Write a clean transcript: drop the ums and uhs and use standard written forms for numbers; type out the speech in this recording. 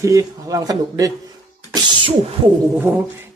ทีลองสนุกดิ โอ้โห